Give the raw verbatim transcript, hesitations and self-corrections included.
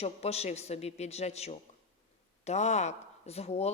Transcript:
Пошив собі піджачок? Так, з